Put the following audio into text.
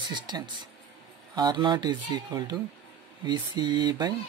Resistance R naught is equal to VCE by